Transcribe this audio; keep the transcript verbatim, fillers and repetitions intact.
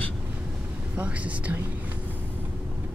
Fox is tiny.